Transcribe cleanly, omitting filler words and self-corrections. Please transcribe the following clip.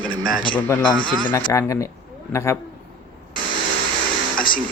นะครับ Imagine. เพื่อนๆลองจินตนาการกันเนี่ยนะครับ I've seen.